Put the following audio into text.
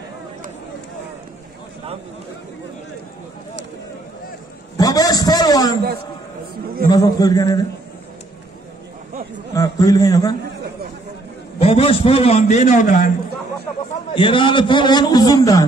Bobosh polvon. Nima zot qo'yilgan edi? Ha, qo'yilgan yo'q, ha? Bobosh polvon Denovdan, Erali polvon Uzumdan.